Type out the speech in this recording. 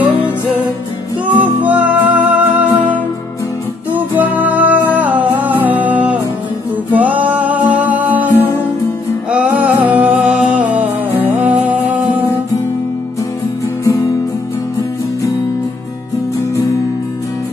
চলছে তুফান, তুফান, তুফান।